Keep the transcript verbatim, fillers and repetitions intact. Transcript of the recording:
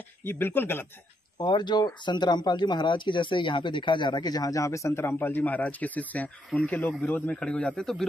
ये बिल्कुल गलत है। और जो संत रामपाल जी महाराज की, जैसे यहाँ पे देखा जा रहा है कि जहाँ जहाँ पे संत रामपाल जी महाराज के शिष्य हैं उनके लोग विरोध में खड़े हो जाते हैं, तो।